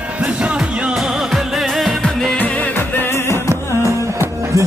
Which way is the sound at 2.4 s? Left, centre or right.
Left.